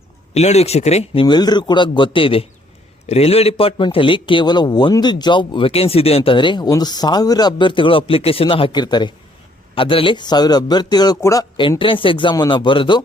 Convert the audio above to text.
ಇಲ್ಲಿ ನೋಡಿ ವೀಕ್ಷಕರೇ, ನಿಮ್ಮೆಲ್ಲರೂ ಕೂಡ ಗೊತ್ತೇ ಇದೆ, ರೈಲ್ವೆ ಡಿಪಾರ್ಟ್ಮೆಂಟಲ್ಲಿ ಕೇವಲ ಒಂದು ಜಾಬ್ ವೇಕೆನ್ಸಿ ಇದೆ ಅಂತಂದರೆ 1000 ಅಭ್ಯರ್ಥಿಗಳು ಅಪ್ಲಿಕೇಶನ್ ಹಾಕಿರ್ತಾರೆ. ಅದರಲ್ಲಿ 1000 ಅಭ್ಯರ್ಥಿಗಳು ಕೂಡ ಎಂಟ್ರೆನ್ಸ್ ಎಕ್ಸಾಮನ್ನು ಬರೆದು.